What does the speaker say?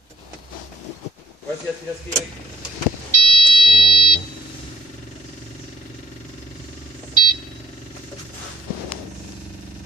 Weißt du jetzt, wie das geht?